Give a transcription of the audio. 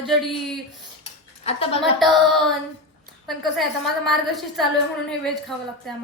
जडी. आता बघा. मटन. पण कसं आहे, आता माझा मार्गशीर्ष चालू आहे म्हणून हे व्हेज खावं लागतंय.